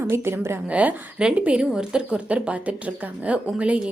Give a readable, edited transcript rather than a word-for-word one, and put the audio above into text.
திரும்புறாங்க. ரெண்டு பேரும் ஒருத்தருக்கு ஒருத்தர் பார்த்துட்டு இருக்காங்க. உங்களை